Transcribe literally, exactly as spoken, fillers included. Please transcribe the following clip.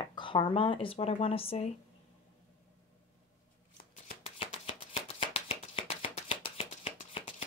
Karma is what I want to say.